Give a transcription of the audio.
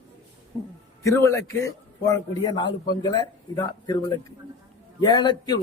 திருவிளக்கு போடக்கூடிய 4 பங்குல இதான் திருவிளக்கு. ஏனத்தில்.